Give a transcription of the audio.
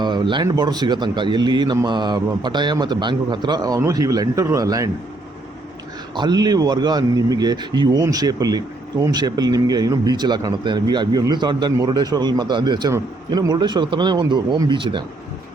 Land border ಸಿಗೋ ತನಕ, ಎಲ್ಲಿ ನಮ್ಮ ಪಟಾಯ ಮತ್ತು ಬ್ಯಾಂಕಾಕ್ ಹತ್ರ ಅವನು he will enter land. ಅಲ್ಲಿವರ್ಗ ನಿಮಗೆ ಈ ಓಮ್ ಶೇಪಲ್ಲಿ ನಿಮಗೆ ಏನು ಬೀಚ್ ಎಲ್ಲ ಕಾಣುತ್ತೆ. We only thought that ಮುರುಡೇಶ್ವರಲ್ಲಿ ಮತ್ತು ಅದೇ ಏನು ಮುರುಡೇಶ್ವರ ಹತ್ರನೇ ಒಂದು ಓಮ್ ಬೀಚ್ ಇದೆ.